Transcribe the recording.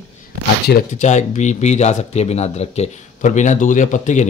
अच्छी लगती चाय, पी जा सकती है बिना अदरक के, पर बिना दूध या पत्ती के नहीं।